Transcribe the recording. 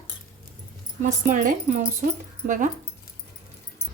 मस्त मळले मऊसूत बघा.